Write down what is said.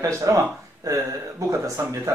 Arkadaşlar ama bu kadar samimiyeti.